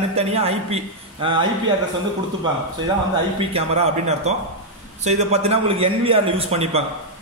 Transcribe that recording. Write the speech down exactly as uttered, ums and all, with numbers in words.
தனித்தனியாக IP IP address வந்து கொடுத்துப்பாங்க. So இதான் வந்து ஐபி கேமரா அப்படின்னு அர்த்தம். ஸோ இதை பார்த்தீங்கன்னா உங்களுக்கு என்விஆரில் யூஸ் பண்ணிப்பாங்க.